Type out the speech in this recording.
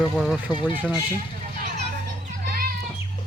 Position আছে।